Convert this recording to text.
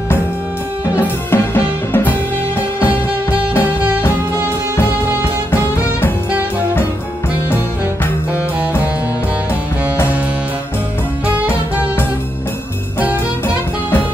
(no speech)